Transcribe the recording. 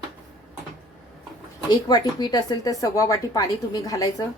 एक वाटी पीठ असेल तर 1.25 वाटी पाणी तुम्ही घालायचं.